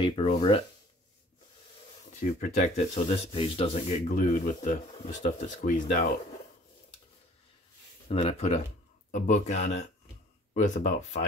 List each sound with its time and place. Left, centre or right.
0.0 s speech: left
2.2 s speech: left
8.1 s speech: left